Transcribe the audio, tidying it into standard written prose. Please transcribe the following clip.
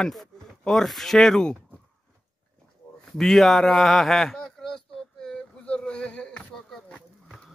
और शेरू भी आ रहा है। रास्तों पे गुजर रहे हैं इस वक्त।